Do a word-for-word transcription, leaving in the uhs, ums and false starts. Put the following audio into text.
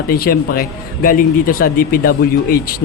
Natin syempre galing dito sa D P W H.